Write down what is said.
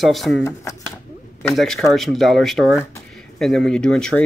Yourself some index cards from the dollar store, and then when you're doing trades,